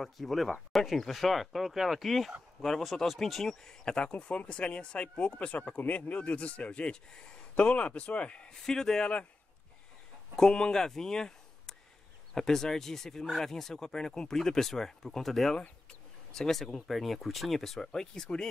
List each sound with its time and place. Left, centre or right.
0.0 s speech: centre
10.3 s speech: centre